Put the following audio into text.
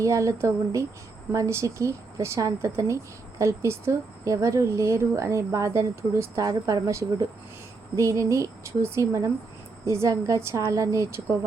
దెయ్యాలతో ఉండి మనిషికి ప్రశాంతతని కల్పిస్తూ ఎవరు లేరు అనే బాధను తుడుస్తారు పరమశివుడు. దీనిని చూసి మనం నిజంగా చాలా నేర్చుకోవాలి.